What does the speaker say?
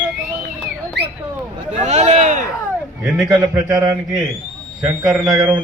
ఎన్నికల ప్రచారానికి శంకర్ నగరం.